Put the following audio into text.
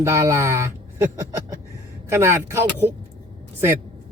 ดารา ขนาดเข้าคุก เสร็จ